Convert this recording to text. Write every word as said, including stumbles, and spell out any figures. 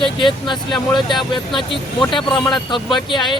देत नसल्यामुळे त्या वेतनाची मोठ्या प्रमाणात थकबाकी आहे.